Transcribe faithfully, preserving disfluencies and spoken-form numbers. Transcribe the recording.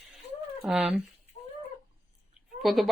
Вподобайку.